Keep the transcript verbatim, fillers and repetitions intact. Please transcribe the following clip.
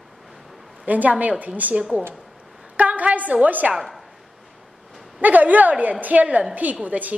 人家没有停歇过。刚开始我想，那个热脸贴冷屁股的情。